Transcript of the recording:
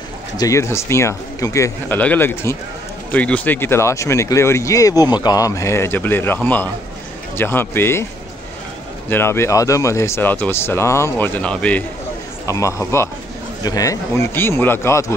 जय्यद हस्तियाँ क्योंकि अलग अलग थीं तो एक दूसरे की तलाश में निकले। और ये वो मकाम है जबल रहमा जहाँ पे जनाब आदम अलैहिस्सलाम और जनाब अम्मा हव्वा जो हैं उनकी मुलाकात।